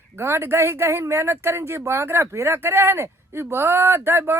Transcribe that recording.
ગાંઠ ગહી ગહીને મહેનત કરીને જે બાંગરા ભેરા કર્યા હે ને, એ બધા.